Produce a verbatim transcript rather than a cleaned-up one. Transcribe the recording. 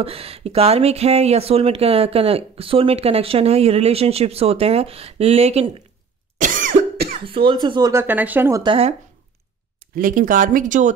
कार्मिक है या soulmate soulmate connection है, ये रिलेशनशिप्स होते हैं, लेकिन सोल से सोल का कनेक्शन होता है, लेकिन कार्मिक जो।